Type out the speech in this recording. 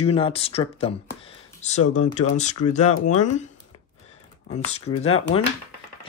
Do not strip them. So going to unscrew that one, unscrew that one.